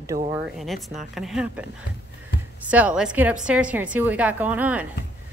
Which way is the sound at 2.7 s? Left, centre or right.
Centre.